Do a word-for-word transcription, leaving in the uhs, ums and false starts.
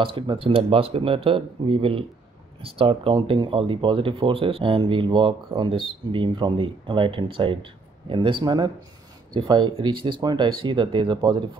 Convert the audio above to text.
Basket method. In that basket method, we will start counting all the positive forces and we'll walk on this beam from the right hand side in this manner. So if I reach this point, I see that there is a positive